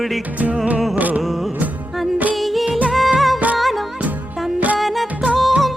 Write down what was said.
பிடிக்கும். அந்தியில வானம் தந்தனத்தோம்.